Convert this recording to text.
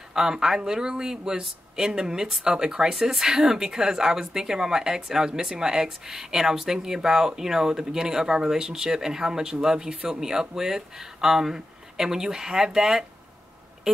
I literally was in the midst of a crisis because I was thinking about my ex and I was missing my ex, and I was thinking about, you know, the beginning of our relationship and how much love he filled me up with. And when you have that,